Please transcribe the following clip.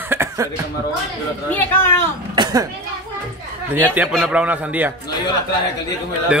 Mire, camarón. Tenía tiempo no probar una sandía. No, yo la traje aquel día que me la. ¿De